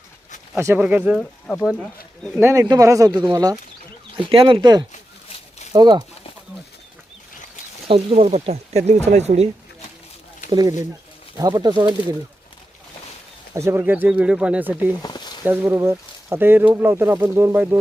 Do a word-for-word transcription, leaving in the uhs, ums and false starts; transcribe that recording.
अशा प्रकारचं आपण नाही नाही एकदम बरा सांगतो तुम्हाला. आणि त्यानंतर हो का सांगतो तुम्हाला पट्टा त्यातली उचलायची थोडी पलीकडले हा पट्टा सोडा तिकडले. अशा प्रकारचे व्हिडिओ पाहण्यासाठी त्याचबरोबर आता हे रोप लावताना आपण दोन बाय दोन.